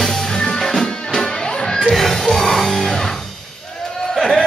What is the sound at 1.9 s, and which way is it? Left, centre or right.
Music, centre.